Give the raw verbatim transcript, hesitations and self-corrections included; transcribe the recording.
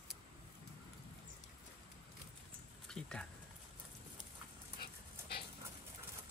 ピータン。